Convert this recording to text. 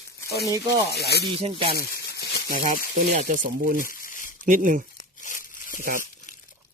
ต้นนี้ก็ไหลดีเช่นกัน นะครับต้นนี้อาจจะสมบูรณ์ นิดนึง นะครับ